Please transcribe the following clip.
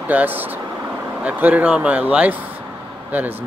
Dust. I put it on my life. That is